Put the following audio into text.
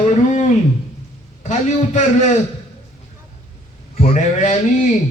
वरून खाली उतरलं. थोड्या वेळाने.